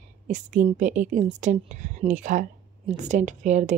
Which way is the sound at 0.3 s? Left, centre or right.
Right.